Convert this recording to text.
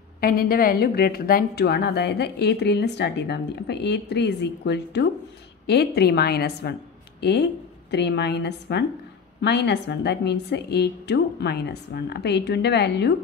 എന്നിന്റെ value greater than 2 ആണ്. അതായത് എ ത്രീയിൽ നിന്ന് സ്റ്റാർട്ട് ചെയ്താൽ മതി. അപ്പോൾ a3 is equal to a3 minus 1, a3 minus 1 minus 1, that means a2 minus 1. അപ്പോൾ എ ടുവിന്റെ വാല്യൂ.